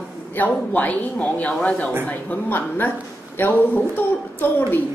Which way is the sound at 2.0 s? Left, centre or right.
Left.